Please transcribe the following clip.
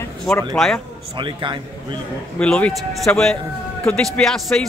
What a player. Solid game, really good. We love it. So could this be our season?